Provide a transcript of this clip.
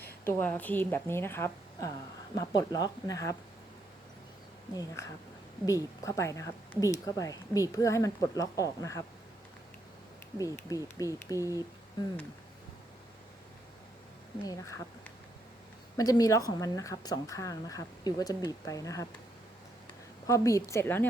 ตัวครีมแบบนี้นะครับ มาปลดล็อกนะครับ นี่นะครับ บีบเข้าไปนะครับ บีบเข้าไป บีบเพื่อให้มันปลดล็อกออกนะครับ บีบบีบบีบบีบ นี่นะครับ มันจะมีล็อกของมันนะครับสองข้างนะครับ อยู่ก็จะบีบไปนะครับ พอบีบเสร็จแล้วเนี่ย